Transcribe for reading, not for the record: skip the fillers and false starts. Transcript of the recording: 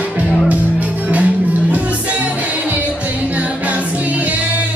Who said anything about skiing?